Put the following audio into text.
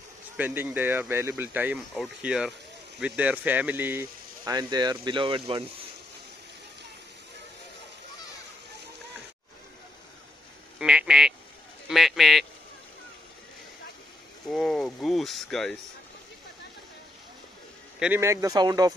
Spending their valuable time out here with their family and their beloved ones. Meh, meh, meh, meh. Oh, goose, guys. Can you make the sound of